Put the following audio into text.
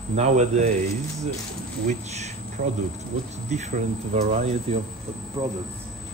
Nowadays, which product, what different variety of products?